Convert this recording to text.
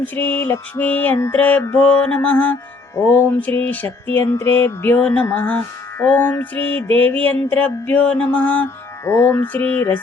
श्री लक्ष्मीयन्त्रेभ्यो नमः. ॐ श्री शक्तियन्त्रेभ्यो नमः. ॐ श्री देवीयन्त्रेभ्यो नमः. ॐ श्री.